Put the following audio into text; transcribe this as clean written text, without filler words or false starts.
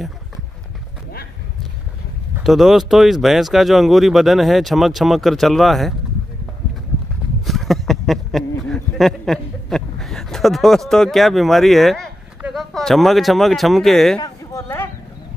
तो दोस्तों इस भैंस का जो अंगूरी बदन है चमक चमक कर चल रहा है। तो दोस्तों क्या बीमारी है, चमक चमक चमके।